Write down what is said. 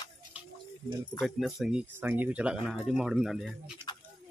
ᱧᱮᱞ ᱠᱚᱯᱮ ᱛᱤᱱᱟᱹᱜ ᱥᱟᱺᱜᱤᱧ ᱥᱟᱺᱜᱤᱧ ᱠᱚ ᱪᱟᱞᱟᱜ ᱠᱟᱱᱟ, ᱟᱹᱰᱤ ᱟᱭᱢᱟ ᱦᱚᱲ ᱢᱮᱱᱟᱜ ᱞᱮᱭᱟ᱾